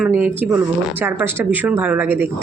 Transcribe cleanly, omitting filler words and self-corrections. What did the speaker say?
মানে কি বলবো, চারপাশটা ভীষণ ভালো লাগে দেখতে।